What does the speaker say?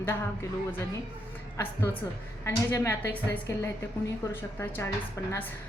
10 kilo वजन हे असतंच. आणि हे जे मी आता एक्सरसाइज केलेलं आहे ते कुणीही करू शकता. 40-50.